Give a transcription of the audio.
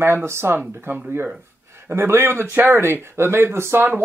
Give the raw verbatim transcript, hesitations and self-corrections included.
The sun to come to the earth. And they believe in the charity that made the sun.